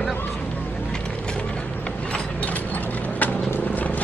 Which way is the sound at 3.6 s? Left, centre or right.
Left.